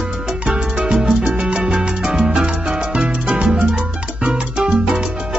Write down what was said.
(no speech)